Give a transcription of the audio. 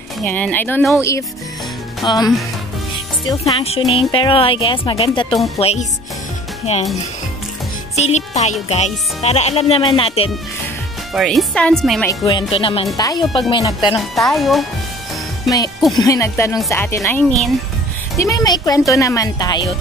Yan. I don't know if still functioning, pero I guess maganda tong place. Yan. Silip tayo, guys. Para alam naman natin. For instance, may maikwento naman tayo pag may nagtanong tayo. Kung may nagtanong sa atin, I mean, di may maikwento naman tayo.